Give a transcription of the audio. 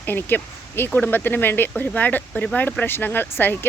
എനിക്കും ഈ കുടുംബത്തിനും വേണ്ടി ഒരുപാട് ഒരുപാട് പ്രശ്നങ്ങൾ സഹിക്കും.